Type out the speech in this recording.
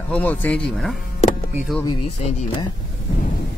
ဟုတ်မဟုတ်စင်းကြည့်မယ်နော်။ပြီးထိုးပြီးပြီစင်းကြည့်မယ်။